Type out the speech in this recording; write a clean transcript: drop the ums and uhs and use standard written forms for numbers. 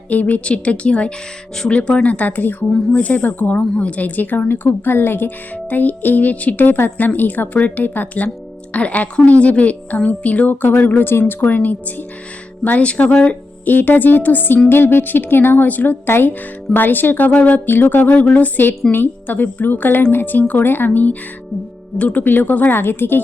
এই বেডশিটটা কি হয়, শুলে পরে না তাড়াতাড়ি হোম হয়ে যায় বা গরম হয়ে যায়, যে কারণে খুব ভাল লাগে। তাই এই বেডশিটটাই পাতলাম, এই কাপড়েরটাই পাতলাম। আর এখন এই যে আমি পিলো কাভারগুলো চেঞ্জ করে নিচ্ছি। বালিশ কাভার, এটা যেহেতু সিঙ্গেল বেডশিট কেনা হয়েছিল তাই বালিশের কাভার বা পিলো কাভারগুলো সেট নেই, তবে blue colour matching করে আমি দুটো পিলো কভার আগে থেকেই।